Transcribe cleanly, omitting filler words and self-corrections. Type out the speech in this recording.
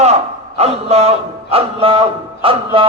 আল্লাহ আল্লাহ আল্লাহ।